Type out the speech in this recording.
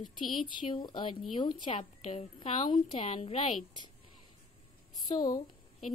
Teach you a new chapter, Count and Write. So, in